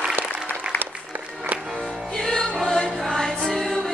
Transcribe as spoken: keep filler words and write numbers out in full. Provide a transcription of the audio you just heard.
You would cry too.